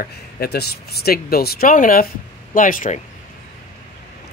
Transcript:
If the signal's strong enough, live stream.